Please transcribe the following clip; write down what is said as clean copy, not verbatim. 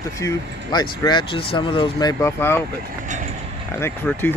A few light scratches, some of those may buff out, but I think for a